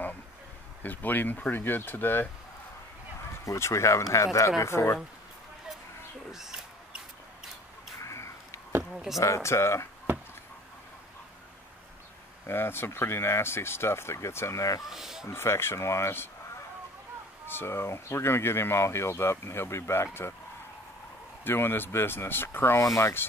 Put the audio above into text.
He's bleeding pretty good today, which we haven't had that before. But yeah, it's some pretty nasty stuff that gets in there, infection-wise. So we're going to get him all healed up, and he'll be back to doing his business, crowing like.